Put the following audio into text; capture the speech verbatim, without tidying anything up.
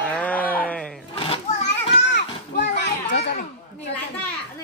哎，我来带，我来带，你来带。